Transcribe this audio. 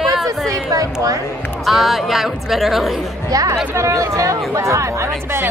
Went to sleep like 1? Yeah, I went to bed early. Yeah. You went to bed early too? What time? I went to bed at